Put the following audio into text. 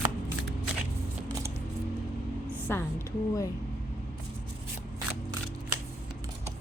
สามถ้วย